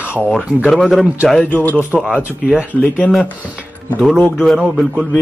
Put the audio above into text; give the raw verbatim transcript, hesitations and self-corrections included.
और गर्मा गर्म चाय जो वो दोस्तों आ चुकी है, लेकिन दो लोग जो है ना वो बिल्कुल भी।